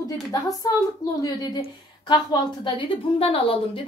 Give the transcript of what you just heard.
Bu dedi daha sağlıklı oluyor dedi. Kahvaltıda dedi bundan alalım dedi.